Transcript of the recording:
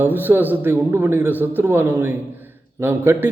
அவிசுவாசத்தை உண்டு பண்ணுகிற சத்துருவானவனை நாம் கட்டி.